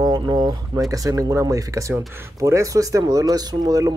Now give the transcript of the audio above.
No hay que hacer ninguna modificación. Por eso este modelo es un modelo.